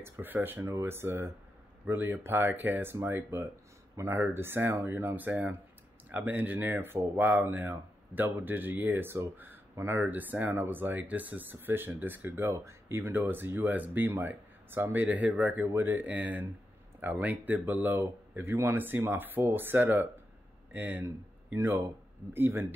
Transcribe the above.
It's professional. It's really a podcast mic, but when I heard the sound, you know what I'm saying? I've been engineering for a while now, double digit years. So when I heard the sound, I was like, this is sufficient. This could go, even though it's a USB mic. So I made a hit record with it and I linked it below. If you want to see my full setup and, you know, even